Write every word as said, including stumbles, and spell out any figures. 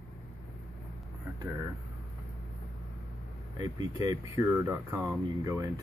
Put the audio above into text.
Right there. A P K pure dot com. You can go into.